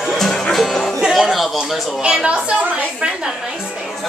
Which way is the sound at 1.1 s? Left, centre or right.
Centre.